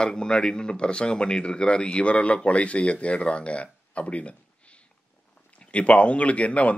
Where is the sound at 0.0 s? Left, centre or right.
Left.